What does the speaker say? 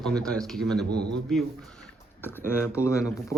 Пам'ятаю, скільки в мене було голубів. Так, половину.